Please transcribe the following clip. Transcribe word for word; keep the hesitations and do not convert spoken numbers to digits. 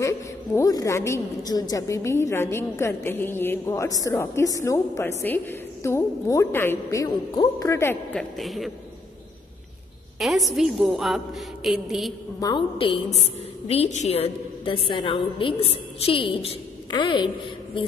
वो रनिंग, जो जब भी रनिंग करते हैं ये goats Rocky slope पर से, तो वो टाइम पे उनको प्रोटेक्ट करते हैं। As we go up in the mountains region, the surroundings change and we